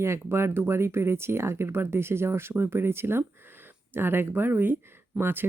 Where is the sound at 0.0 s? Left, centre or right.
Right.